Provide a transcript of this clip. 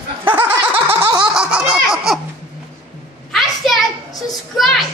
Hashtag subscribe.